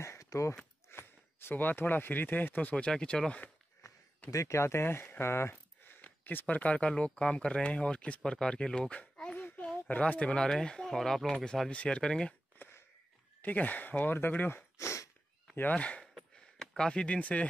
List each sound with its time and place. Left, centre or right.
0.0 s speech: left
0.8 s speech: left
2.7 s speech: centre
4.3 s speech: left; by 12.4 s centre
12.6 s a sound: left
13.4 s speech: left
14.8 s a sound: left
15.7 s speech: left
16.0 s a sound: centre